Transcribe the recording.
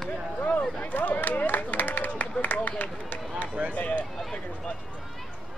Yeah, I figured as much.